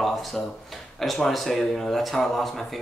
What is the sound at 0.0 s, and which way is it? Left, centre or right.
Speech, centre.